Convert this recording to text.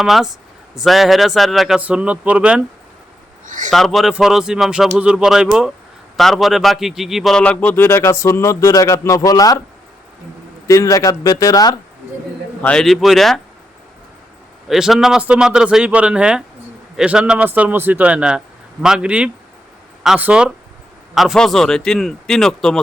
নামাজ যায় হেরা 4 রাকাত সুন্নত পড়বেন, তারপরে ফরজ ইমাম সাহেব হুজুর পড়াইব, তারপরে বাকি কি কি পড়া লাগবো, 2 রাকাত সুন্নত, 2 রাকাত নফল আর 3 রাকাত বেতের আর হাইরি পড়া। এশার নামাজ তো মাদ্রাসায় পড়েন, হ্যাঁ, এশার নামাজ তো আর মসজিদ হয় না। মাগরিব, আসর আর ফজর এই তিন ওয়াক্ত।